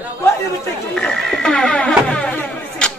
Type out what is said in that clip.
கோயில் விட்டு கண்கள்.